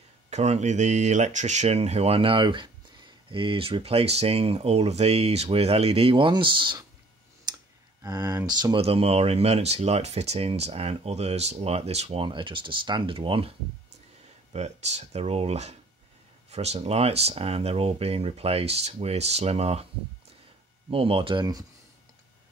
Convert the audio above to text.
Currently the electrician who I know is replacing all of these with LED ones, and some of them are emergency light fittings and others like this one are just a standard one, but they're all fluorescent lights and they're all being replaced with slimmer, more modern